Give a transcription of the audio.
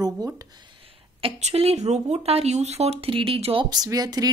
Robot. Actually, robot are used for 3D jobs where 3